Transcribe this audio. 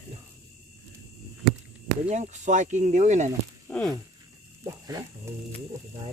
เดี๋ยวยังซอยกิ่งเดียวอยู่ไหนเนี่ย โอ้โหเสียดาย